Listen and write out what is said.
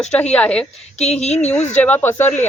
गोष्ट ही आहे की ही न्यूज जेव्हा पसरली.